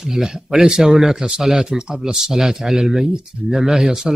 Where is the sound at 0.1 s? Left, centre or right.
Centre.